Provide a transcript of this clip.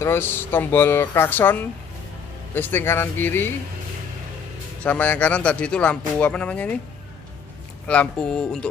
Terus tombol klakson, listing kanan kiri, sama yang kanan tadi itu lampu apa namanya ini? Lampu untuk